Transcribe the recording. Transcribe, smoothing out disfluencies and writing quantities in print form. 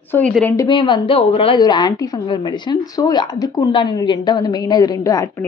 So இது ரெண்டுமே வந்து ஓவராலாக இது ஒரு anti fungal medicine. So அதுக்கு உண்டான இன்க்ரீடியன்ட் தான் வந்து மெயினாக இது ரெண்டும் ஆட் பண்ணி.